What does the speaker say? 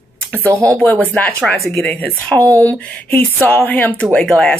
So homeboy was not trying to get in his home. He saw him through a glass